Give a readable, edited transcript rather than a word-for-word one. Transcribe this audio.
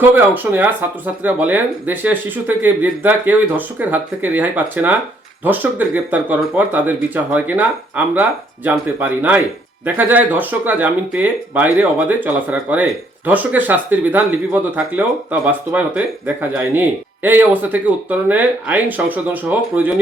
বিক্ষোভে অংশ নেওয়া ছাত্রছাত্রীরা বলেন, দেশে শিশু থেকে বৃদ্ধা কেউই ধর্ষকের হাত থেকে রেহাই পাচ্ছে না। ধর্ষকদের গ্রেপ্তার করার পর তাদের বিচার হয় কিনা আমরা জানতে পারি নাই। দেখা যায় ধর্ষকরা জামিন পেয়ে বাইরে অবাধে চলাফেরা করে। ধর্ষকের শাস্তির বিধান লিপিবদ্ধ থাকলেও তা বাস্তবায়ন হতে দেখা যায়নি। এই অবস্থা থেকে উত্তরণে আইন সংশোধন সহ প্রয়োজনীয়।